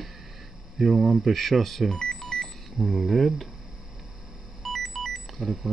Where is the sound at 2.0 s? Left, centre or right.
Centre.